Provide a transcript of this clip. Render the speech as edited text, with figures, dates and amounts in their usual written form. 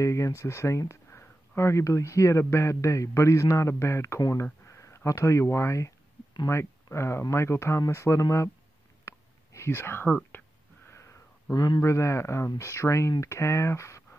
Against the Saints. Arguably, he had a bad day, but he's not a bad corner. I'll tell you why Michael Thomas let him up. He's hurt. Remember that strained calf?